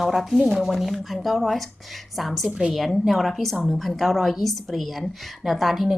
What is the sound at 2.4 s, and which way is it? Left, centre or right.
Speech, right.